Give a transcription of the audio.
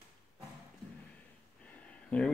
There.